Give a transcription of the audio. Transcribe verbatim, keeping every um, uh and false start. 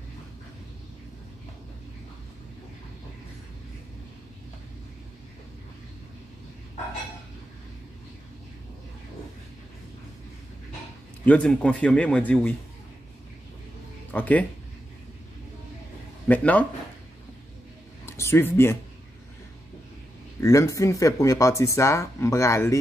Yo di m konfime, mwen di wi. Ok. Mentnan, swiv byen. Lè m fin fè premye pati sa, m prale.